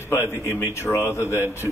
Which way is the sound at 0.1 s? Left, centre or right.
Left.